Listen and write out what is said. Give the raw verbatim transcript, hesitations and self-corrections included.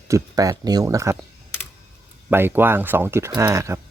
จุดแปด นิ้วนะครับ ใบกว้าง สองจุดห้า ครับ